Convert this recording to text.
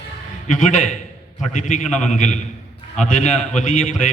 ഇവിടെ പഠിപ്പിക്കണമെങ്കിൽ അതിന് വലിയ.